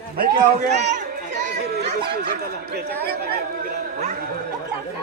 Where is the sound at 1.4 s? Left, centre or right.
Right.